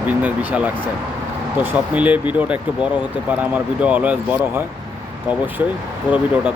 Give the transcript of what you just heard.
Business visa লাগছে। তো সব মিলিয়ে ভিডিওটা একটু বড় হতে পারে, আমার ভিডিও অলওয়েজ বড় হয়, তো অবশ্যই পুরো ভিডিওটা।